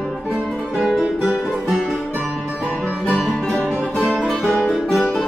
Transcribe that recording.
(no speech)